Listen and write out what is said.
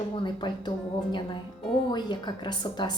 Червоне пальто вовняне. Ой, яка красота!